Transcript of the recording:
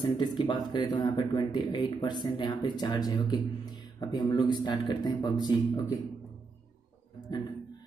Percentage की बात करें तो यहाँ पे 28% यहाँ पे चार्ज है। ओके, अभी हम लोग स्टार्ट करते हैं PUBG। Okay, and.